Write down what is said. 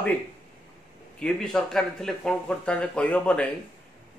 କିଏ ବି ସରକାର ଥିଲେ କ'ଣ କରିଥାନ୍ତେ କହିହେବ ନାହିଁ।